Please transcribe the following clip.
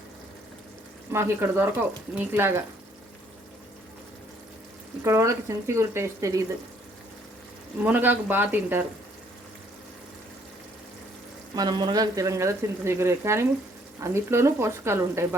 మాకు ఇక్కడ దొరకవు మీకులాగా. ఇక్కడ వాళ్ళకి చింత చిగురు టేస్ట్ తెలియదు. మునగాకు బాగా తింటారు. మనం మునగాకు తినం కదా, చింత చిగురే. కానీ అన్నిట్లోనూ పోషకాలు ఉంటాయి.